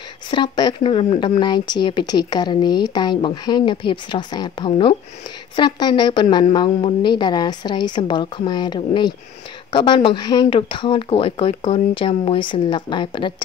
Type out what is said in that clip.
ស្របពេលក្នុងតំណែងជាពិធីការិនីតែងបង្ហាញនូវភាពស្រស់ស្អាតផងនោះ ស្រាប់តែនៅប៉ុន្មានម៉ោងមុននេះ តារាស្រីសម្បុរខ្មែររូបនេះក៏បានបង្ហាញរូបថតគួរឲ្យគយគន់ជាមួយសន្លឹកដែលផ្ដិត។